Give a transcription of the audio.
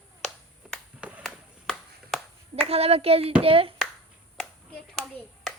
দেখা যাবে কে জিতে। কে ঠগে।